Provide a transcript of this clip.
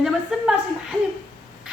왜냐면 쓴맛이 많이.